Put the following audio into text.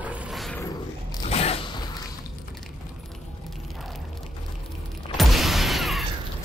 (no speech)